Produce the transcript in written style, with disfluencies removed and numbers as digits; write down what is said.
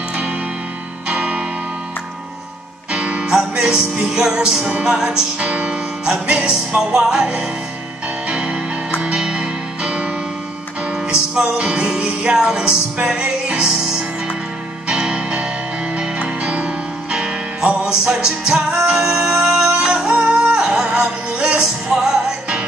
I miss the earth so much, I miss my wife. It's lonely out in space on such a timeless flight.